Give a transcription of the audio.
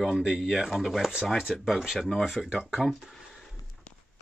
On the website at boatshednorfolk.com.